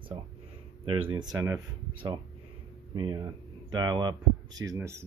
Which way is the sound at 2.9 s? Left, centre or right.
Centre.